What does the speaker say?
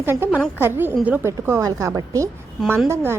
ఎందుకంటే మనం కర్రీ ఇందులో పెట్టుకోవాలి కాబట్టి మందంగా.